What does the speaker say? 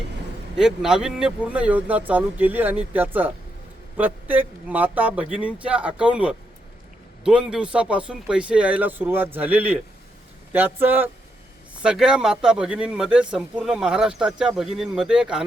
एक नाविन्यपूर्ण योजना चालू केली आणि त्याचा प्रत्येक माता भगिनींच्या अकाउंटवर 2 दिवसापासून पैसे यायला सुरुवात झालेली आहे. त्याचं सगळ्या माता भगिनींमध्ये, संपूर्ण महाराष्ट्राच्या भगिनींमध्ये एक आनंद.